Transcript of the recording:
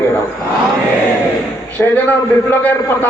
দাও। সে যেন বিপ্লবের পতাকা।